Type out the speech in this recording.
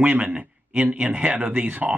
Women in head of these